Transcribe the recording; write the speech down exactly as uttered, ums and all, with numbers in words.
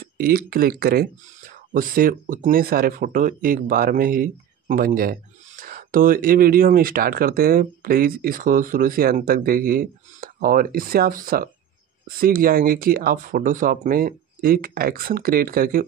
एक क्लिक करें उससे उतने सारे फ़ोटो एक बार में ही बन जाए। तो ये वीडियो हम स्टार्ट करते हैं, प्लीज़ इसको शुरू से अंत तक देखिए और इससे आप सब सीख जाएंगे कि आप फ़ोटोशॉप में एक एक्शन क्रिएट करके।